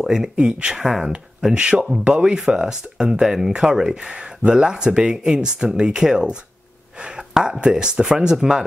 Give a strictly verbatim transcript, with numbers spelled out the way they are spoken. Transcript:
In each hand and shot Bowie first and then Curry, the latter being instantly killed. At this, the friends of Maddox